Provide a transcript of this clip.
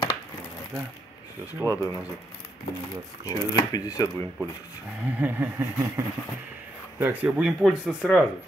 Провода. Все, складываем назад. Назад складываем. Через лет 50 будем пользоваться. Так, все, будем пользоваться сразу.